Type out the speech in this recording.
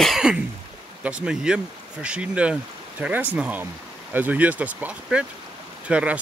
Dass wir hier verschiedene Terrassen haben. Also hier ist das Bachbett, Terrasse.